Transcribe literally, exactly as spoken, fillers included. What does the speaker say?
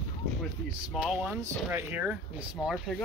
With these small ones right here, these smaller piglets.